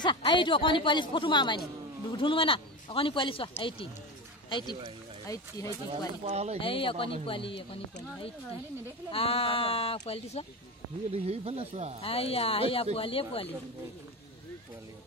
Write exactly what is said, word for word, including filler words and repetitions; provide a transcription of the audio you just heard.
এইটো অকণি পোৱালি ফটো মাৰা মাইনি ধুনু মাইনা অকণি পোৱালি চোৱা। এইটি এইটি এইটি এইটি পোৱালি, এই অকণি পোৱালি, অকণি পোৱালি, এইটি আ পোৱালিটো চোৱা। সেইফালে চোৱা। আইয়া আইয়া, পোৱালিয়ে পোৱালি।